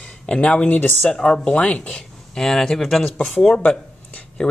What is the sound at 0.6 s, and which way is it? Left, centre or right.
Speech, left.